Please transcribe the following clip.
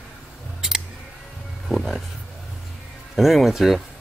Cool knife. And then we went through.